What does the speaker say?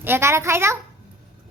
એકારે ખાઈ જાવ.